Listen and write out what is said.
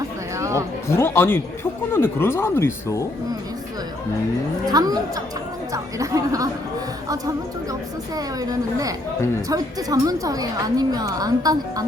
아니 표 끊는데 그런 사람들이 있어? 응, 있어요. 자문적, 자문적 이러면 아, 자문적이 없으세요 이러는데 절대 자문적이 아니면 안